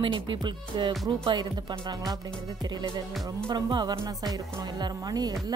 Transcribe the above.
Many பீப்புளுக்கு குரூப்பாக இருந்து பண்ணுறாங்களா அப்படிங்கிறது தெரியல. இது ரொம்ப ரொம்ப அவேர்னஸாக இருக்கணும். எல்லாரும் மணி.